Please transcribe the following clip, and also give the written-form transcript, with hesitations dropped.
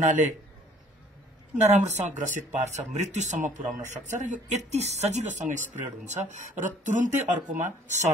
कोरोनाले नराम्रोसँग ग्रसित पार्छ, मृत्युसम्म पुर्याउन सक्छ र यो यति सजिलोसँग स्प्रेड हुन्छ र तुरुन्तै अर्कोमा।